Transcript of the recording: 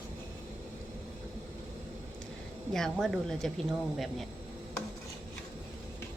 อยากมาโดนเลยจ้ะพี่น้องแบบเนี้ย